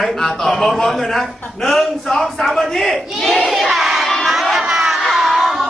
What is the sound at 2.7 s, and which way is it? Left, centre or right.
Battle cry, centre.